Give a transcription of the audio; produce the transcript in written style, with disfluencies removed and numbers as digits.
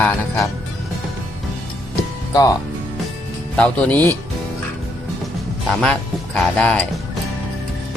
นะครับ ก็ เตาตัวนี้ สามารถหุบขาได้